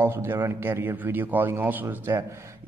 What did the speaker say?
Also there, and carrier video calling also is there.